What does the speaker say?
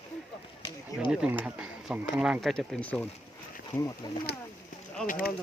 ไปนิดนึงนะครับฝั่งข้างล่างก็จะเป็นโซน ทั้งหมดเลยนะครับ